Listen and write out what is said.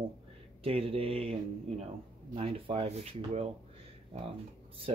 day-to-day and, you know, 9 to 5, if you will.